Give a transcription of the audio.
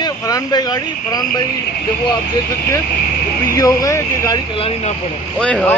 फरहान भाई गाड़ी, फरहान भाई देखो आप देख सकते हैं, तो ये हो गए कि गाड़ी चलानी ना पड़े। ओए।